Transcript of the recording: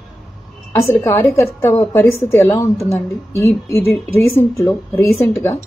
అసలు కార్యకర్త పరిస్థితి ఎలా ఉంటుందండి? ఇది రీసెంట్గా.